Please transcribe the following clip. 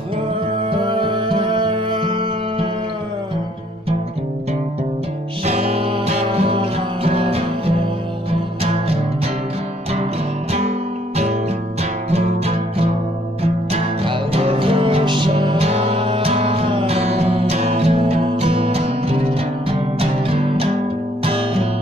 Her shine. I love her shine.